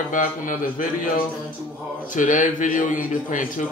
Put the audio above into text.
Back with another video. Today video we're gonna be playing.